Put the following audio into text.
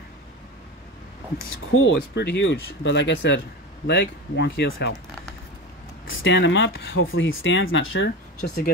It's cool, it's pretty huge, but like I said, leg wonky as hell. Stand him up, hopefully he stands, not sure, just to get